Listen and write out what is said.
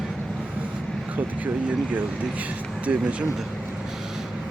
Kadıköy'e yeni geldik demeyeceğim de.